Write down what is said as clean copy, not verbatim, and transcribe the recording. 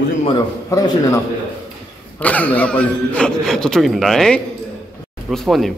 오줌 마려. 화장실 내놔. 화장실 내놔 빨리. 저쪽입니다. 로스퍼님.